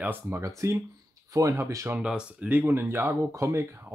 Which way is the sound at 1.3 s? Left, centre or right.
Right.